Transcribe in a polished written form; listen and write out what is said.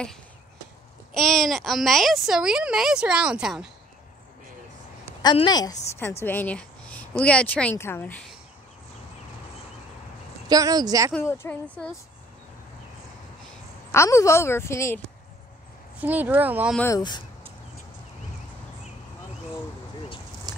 In Emmaus? Are we in Emmaus or Allentown? Emmaus. Emmaus, Pennsylvania. We got a train coming. Don't know exactly what train this is. I'll move over if you need. If you need room, I'll move. I'll go over here.